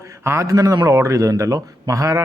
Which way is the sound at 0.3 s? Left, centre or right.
Right.